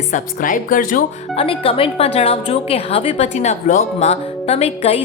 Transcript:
subscribe કરજો અને કમેન્ટમાં જણાવજો કે હવે પછીના વ્લોગમાં તમે કઈ